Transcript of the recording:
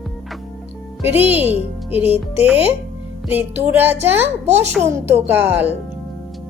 রি, রিতে ঋতুরাজা বসন্তকাল।